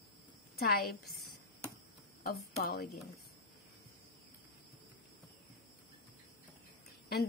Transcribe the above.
Types of polygons. And